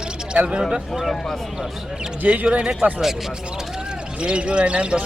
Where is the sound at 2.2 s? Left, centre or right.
Right.